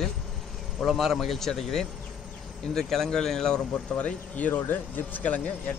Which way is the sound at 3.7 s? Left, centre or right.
Left.